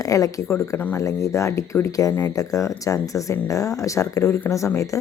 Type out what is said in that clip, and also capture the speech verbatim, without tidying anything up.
ഇളക്കി കൊടുക്കണം, അല്ലെങ്കിൽ ഇത് അടുക്കി പിടിക്കാനായിട്ടൊക്കെ ചാൻസസ് ഉണ്ട് ശർക്കര ഉരുക്കണ സമയത്ത്.